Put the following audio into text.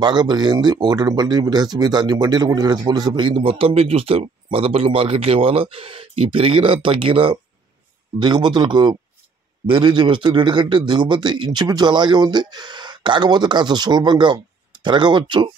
బాగా పెరిగింది. ఒకటి రెండు బండి మినహాయిస్తే మిగతా అన్ని బండీలు కూడా నేనైతే పోలీసులు పెరిగింది. మొత్తం మీద చూస్తే మదనపల్లి మార్కెట్లో ఇవాళ ఈ పెరిగిన తగ్గిన దిగుమతులకు బేరీజు వేస్తే నేటికంటే దిగుమతి ఇంచుమించు అలాగే ఉంది. కాకపోతే కాస్త సులభంగా పెరగవచ్చు.